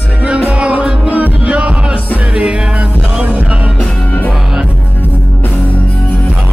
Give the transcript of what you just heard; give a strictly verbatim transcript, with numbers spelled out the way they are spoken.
Sing along with New York City, and I don't know why.